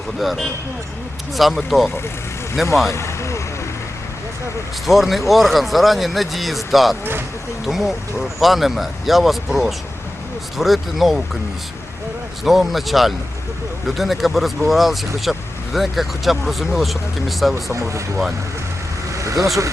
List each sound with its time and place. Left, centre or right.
0.2 s speech: centre
2.9 s vehicle: left
4.9 s speech: centre
12.5 s speech: centre
17.5 s speech: right
19.1 s vehicle: right